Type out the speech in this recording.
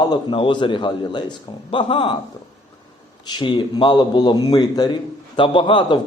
На озері Галілейському? Багато. Чи мало було митарів? Та багато.